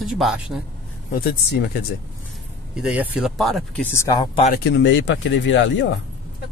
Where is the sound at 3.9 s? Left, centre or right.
Centre.